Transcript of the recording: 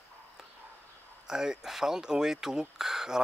I found a way to look